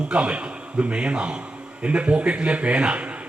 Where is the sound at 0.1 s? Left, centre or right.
Right.